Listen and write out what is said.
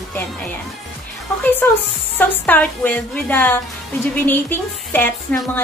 Ayan. Okay, so start with the rejuvenating sets ng mga